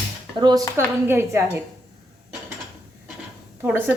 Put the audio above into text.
Roast करून घ्यायचे आहेत. थोडंसं.